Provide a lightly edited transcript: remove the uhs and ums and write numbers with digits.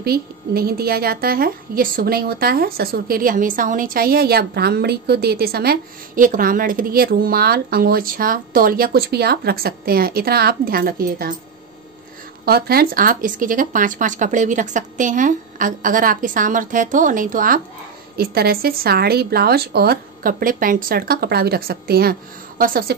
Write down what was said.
भी नहीं दिया जाता है, ये शुभ नहीं होता है। ससुर के लिए हमेशा होनी चाहिए। या ब्राह्मणी को देते समय एक ब्राह्मण के लिए रूमाल, अंगोछा, तौलिया कुछ भी आप रख सकते हैं, इतना आप ध्यान रखिएगा। और फ्रेंड्स, आप इसकी जगह 5-5 कपड़े भी रख सकते हैं अगर आपकी सामर्थ्य है तो, नहीं तो आप इस तरह से साड़ी, ब्लाउज और कपड़े, पैंट शर्ट का कपड़ा भी रख सकते हैं। और सबसे